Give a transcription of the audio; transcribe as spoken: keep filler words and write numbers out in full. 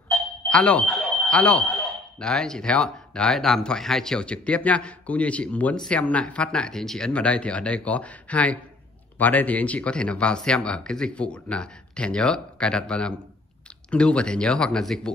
Alo, alo. Đấy, chị thấy không? Đấy, đàm thoại hai chiều trực tiếp nhá. Cũng như chị muốn xem lại, phát lại thì anh chị ấn vào đây, thì ở đây có hai. Vào đây thì anh chị có thể là vào xem ở cái dịch vụ là thẻ nhớ, cài đặt và là lưu vào thẻ nhớ hoặc là dịch vụ.